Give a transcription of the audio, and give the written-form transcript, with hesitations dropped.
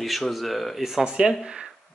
Les choses essentielles.